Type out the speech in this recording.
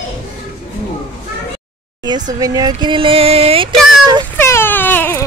ये souvenir কিনিলে।